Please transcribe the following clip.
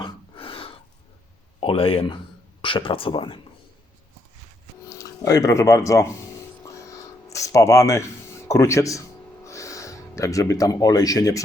Olejem przepracowanym. No i proszę bardzo, wspawany króciec, tak żeby tam olej się nie